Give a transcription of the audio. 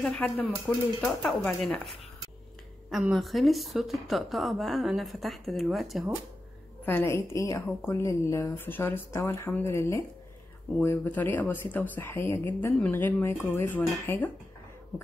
لحد ما كله يطقطق وبعدين اقفل. اما خلص صوت الطقطقه بقى، أنا فتحت دلوقتي اهو، فلقيت إيه اهو كل الفشار استوى الحمد لله، وبطريقة بسيطة وصحية جدا من غير مايكروويف ولا حاجة.